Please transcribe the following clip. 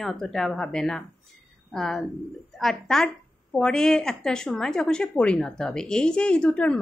অতটা ভাবে না। আর তারপরে একটা সময় যখন সে পরিণত হবে, এই যে এই দুটোর।